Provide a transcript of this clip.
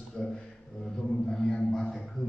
Domnul Damian bate.